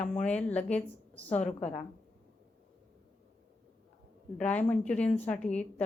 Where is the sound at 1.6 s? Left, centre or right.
Left.